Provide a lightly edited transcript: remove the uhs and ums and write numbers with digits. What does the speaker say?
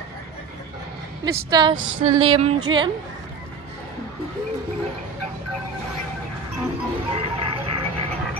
Mr. Slim Jim.